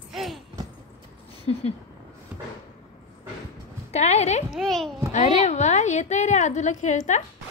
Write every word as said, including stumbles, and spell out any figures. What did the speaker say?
काय रे? अरे वा, येतंय रे आदूला खेळता.